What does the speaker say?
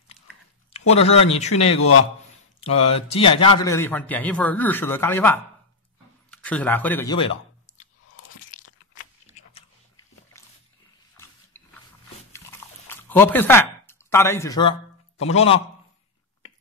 或者是你去那个吉野家之类的地方点一份日式的咖喱饭，吃起来和这个一个味道。和配菜搭在一起吃，怎么说呢？